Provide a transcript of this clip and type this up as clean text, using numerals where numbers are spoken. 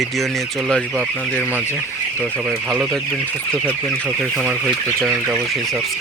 Video নিয়ে চলে আসবো আপনাদের মাঝে। তো সবাই ভালো থাকবেন, সুস্থ থাকবেন। শখের খামার ফরিদপুর চ্যানেলটা অবশ্যই সাবস্ক্রাইব।